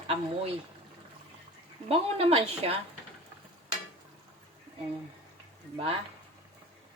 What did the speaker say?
Amoy. Bango naman siya. Oh, diba?